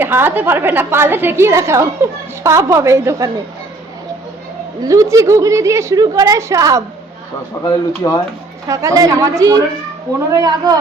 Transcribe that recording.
হারাতে পারবে না, পারলে ঠেকিয়ে দেখাও। সব হবে এই দোকানে, লুচি ঘুগনি দিয়ে শুরু করে সব। সকালে লুচি হয়। সকালে লুচি। 15ই আগস্ট।